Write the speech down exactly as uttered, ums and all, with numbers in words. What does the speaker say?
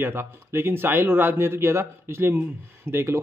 था, लेकिन साहिल और राज ने तो किया था, इसलिए देख लो।